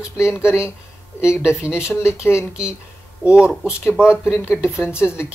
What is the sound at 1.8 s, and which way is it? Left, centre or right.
Speech, left.